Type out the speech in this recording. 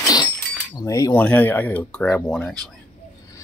On the 8-1 heavy, I gotta go grab one actually.